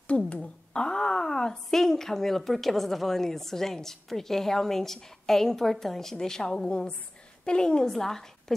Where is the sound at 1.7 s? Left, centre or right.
Centre.